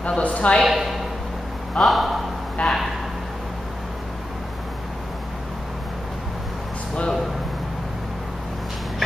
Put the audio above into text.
Elbows tight, up, back. Explode.